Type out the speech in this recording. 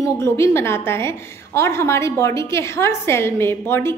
Haemoglobin बनाता है और हमारी बॉडी के हर सेल में, बॉडी।